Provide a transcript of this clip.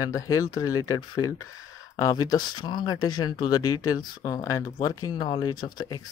And the health related field with a strong attention to the details and working knowledge of the.